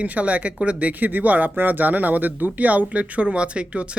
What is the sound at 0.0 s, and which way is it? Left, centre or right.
A man's voice, right.